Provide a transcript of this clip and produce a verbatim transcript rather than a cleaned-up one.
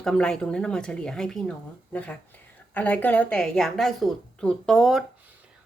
กำไรตรงนั้นมาเฉลี่ยให้พี่น้องนะคะ อะไรก็แล้วแต่อยากได้สูตรสูตรโต๊ด